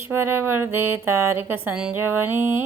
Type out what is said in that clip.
वरदे तारक संजीवनी.